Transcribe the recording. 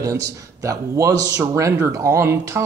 That was surrendered on time.